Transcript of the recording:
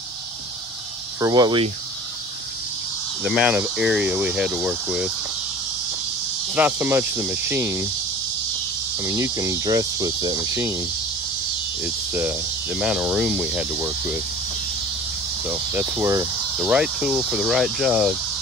For the amount of area we had to work with. It's not so much the machine. I mean, you can dress with that machine. It's the amount of room we had to work with. So that's where the right tool for the right job.